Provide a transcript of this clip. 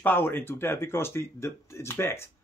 Power into that because it's backed.